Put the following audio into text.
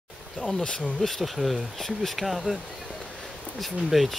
De anders zo rustige Suezkade is wel een beetje.